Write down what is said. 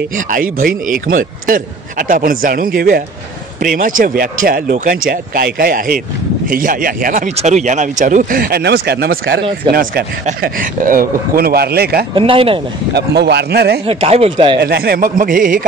आई बहीण एकमत. तर आता आपण जाणून घेऊया प्रेमाच्या व्याख्या लोकांच्या काय काय आहेत. या या, यांना विचारू, यांना विचारू. नमस्कार, नमस्कार, नमस्कार. कोण वारलंय का? नाही नाही नाही. मग वारणार आहे? काय बोलताय? नाही नाही, मग हे.